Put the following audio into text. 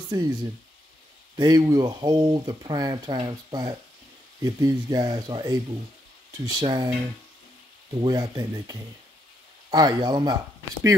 Season, they will hold the prime time spot if these guys are able to shine the way I think they can. All right, y'all, I'm out. Spirit.